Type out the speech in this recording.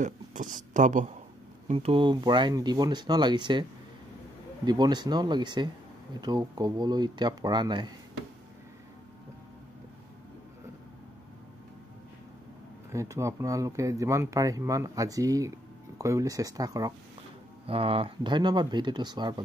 পস্তাব, কিন্তু বৰাই দিব নিচিনাও লাগিছে, দিব নিচিনাও লাগিছে, এইটো ক'বলৈ এতিয়া পৰা নাই। সেইটো আপোনালোকে যিমান পাৰে সিমান আজি কৰিবলৈ চেষ্টা কৰক। ধন্যবাদ ভিডিঅ'টো চোৱাৰ বাবে।